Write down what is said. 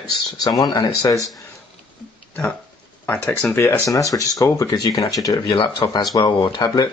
Someone, and it says that I text them via SMS, which is cool because you can actually do it with your laptop as well or tablet.